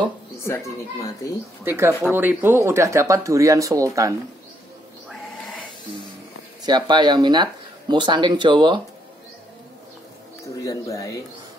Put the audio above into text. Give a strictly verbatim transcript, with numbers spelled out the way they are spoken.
Bisa dinikmati. tiga puluh ribu udah dapat durian sultan. Hmm. Siapa yang minat? Musang King Jawa. Durian baik.